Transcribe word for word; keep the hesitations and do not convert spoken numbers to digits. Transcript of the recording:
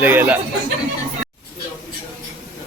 गेला.